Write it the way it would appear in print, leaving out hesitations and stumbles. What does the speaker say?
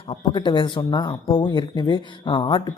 அப்பா கிட்ட வேற சொன்னால் அப்பாவும் ஏற்கனவே ஆர்ட்.